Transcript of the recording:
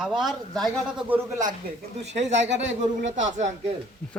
খাবার জায়গাটা তো গরুকে লাগবে, কিন্তু সেই জায়গাটা এই গরুগুলো তো আছে আঙ্কেল।